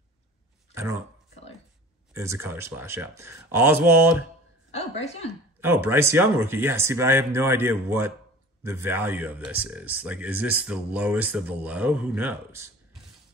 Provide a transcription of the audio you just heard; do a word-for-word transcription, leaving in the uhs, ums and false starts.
I don't. Color. It's a color splash, yeah. Oswald. Oh, Bryce Young. Oh, Bryce Young rookie. Yeah, see, but I have no idea what the value of this is. Like, is this the lowest of the low? Who knows?